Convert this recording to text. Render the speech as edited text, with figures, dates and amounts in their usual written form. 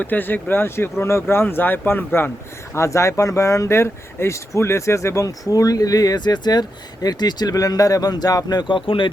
ঐতিহাসিক ব্র্যান্ড, সেই পুরনো ব্র্যান্ড জায়পান ব্র্যান্ড। আর জায়পান ব্র্যান্ডের এই ফুল এসএস এবং ফুললি এসএস এর একটি স্টিল ব্লেন্ডার, এবং যা আপনার কখনো এই।